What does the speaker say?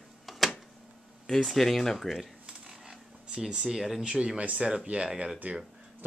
It's getting an upgrade. So you can see, I didn't show you my setup yet. I gotta do.